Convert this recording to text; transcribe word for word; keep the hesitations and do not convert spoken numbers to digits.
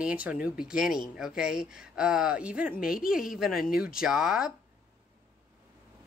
Financial new beginning, okay? Uh, even maybe even a new job.